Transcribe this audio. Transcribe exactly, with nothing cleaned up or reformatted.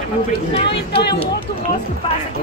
Não, então é um outro moço que passa aqui.